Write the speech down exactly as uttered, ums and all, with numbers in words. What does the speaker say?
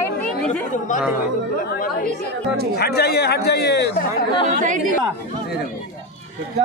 हाँ हाँ। हट जाइए, हट जाइए।